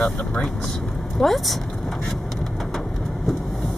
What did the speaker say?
Out the brakes. What?